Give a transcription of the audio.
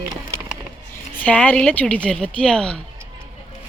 சாரியில் சுடிதார் பத்தியா?